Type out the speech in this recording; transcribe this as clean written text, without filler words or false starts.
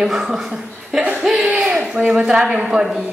Volevo trarre un po' di